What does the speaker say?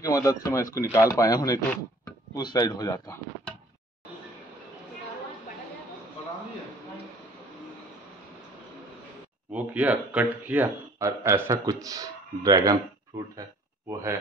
की मदद से मैं इसको निकाल पाया हूँ, नहीं तो उस साइड हो जाता। वो किया, कट किया और ऐसा कुछ ड्रैगन फ्रूट है वो है।